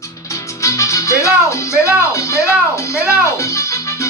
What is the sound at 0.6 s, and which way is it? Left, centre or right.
Speech, left.